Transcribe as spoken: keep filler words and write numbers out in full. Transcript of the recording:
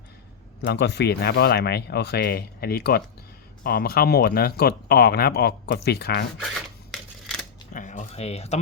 ลองกด feed นะครับว่าไหลไหมโอเค อันนี้กด ออกมาเข้าโหมดนะกดออกนะครับ ออกกด feed ค้าง อ่าโอเคต้อง